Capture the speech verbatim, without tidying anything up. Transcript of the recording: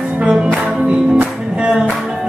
Broke my feet and hell.